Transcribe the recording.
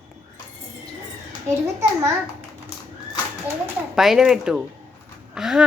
ఎడుగుతామా? పైన పెట్టు.